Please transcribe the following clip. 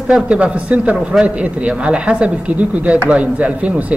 بتبقى في ال center of right atrium على حسب ال KDIGO guidelines 2006.